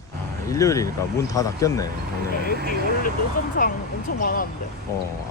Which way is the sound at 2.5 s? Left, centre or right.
Right.